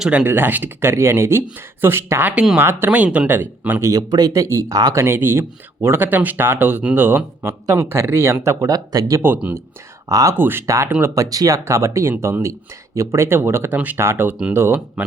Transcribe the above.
చూడండి లాస్ట్కి కర్రీ అనేది. సో స్టార్టింగ్ మాత్రమే ఇంత ఉంటుంది. మనకి ఎప్పుడైతే ఈ ఆకు అనేది ఉడకటం స్టార్ట్ అవుతుందో మొత్తం కర్రీ అంతా కూడా తగ్గిపోతుంది. ఆకు స్టార్టింగ్లో పచ్చి ఆకు కాబట్టి ఇంత ఉంది. ఎప్పుడైతే ఉడకటం స్టార్ట్ అవుతుందో.